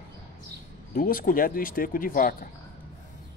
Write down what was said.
2 colheres de esterco de vaca.